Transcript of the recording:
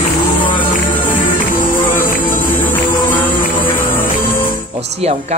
Ossia un